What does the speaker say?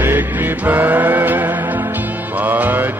Take me back, my